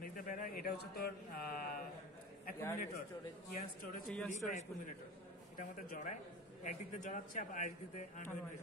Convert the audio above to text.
দিক দিয়ে বের হয়। এটা হচ্ছে তোর accumulator, yarn storage accumulator. এটা আমাদের জড়ায়, একদিক দিয়ে জড়াচ্ছে, আবার আরেক দিক দিয়ে আনওয়াইন্ড হয়ে।